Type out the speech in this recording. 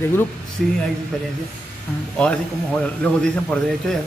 De grupo. Sí, hay diferencia. Ahora sí, como luego dicen por derecho, ya.